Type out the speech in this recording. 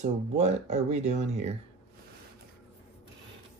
So what are we doing here?